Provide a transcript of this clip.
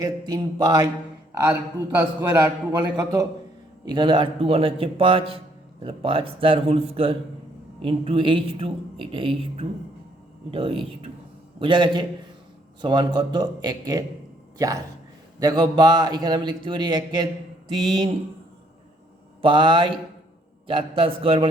3 পাই আর two তার square. আর two মানে কত? এখানে আর টু মানে হচ্ছে 5। তাহলে 5 তার whole square into H two। এটা এইচ টু, এটাও এইচ টু। বোঝা গেছে? সমান কত? 1-এর 4। দেখো, বা এখানে আমি লিখতে পারি 1-এর 3 পাই চার তার স্কোয়ার মানে।